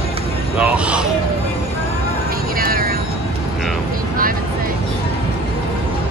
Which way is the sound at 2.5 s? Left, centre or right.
Right.